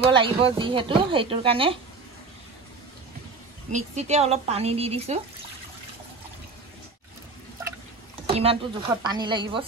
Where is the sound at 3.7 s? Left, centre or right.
Centre.